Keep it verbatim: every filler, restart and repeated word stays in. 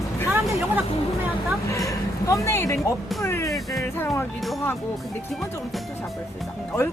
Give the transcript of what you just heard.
사람들 이런 거 다 궁금해한다? 썸네일은 어플을 사용하기도 하고, 근데 기본적으로 포토샵을 쓰죠. 얼